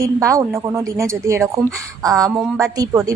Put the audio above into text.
বা অন্য কোনো দিনে যদি এরকম মোমবাতি প্রদীপ।